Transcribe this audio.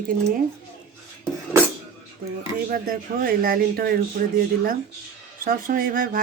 নিয়ে। তো এইবার দেখো এই লাইলিনটাও এর উপরে দিয়ে দিলাম। সবসময় এইভাবে।